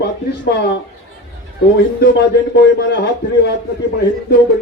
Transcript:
35માં હું હિન્દુમાં જન્મો એ મારા હાથની વાત નથી, પણ હિન્દુ.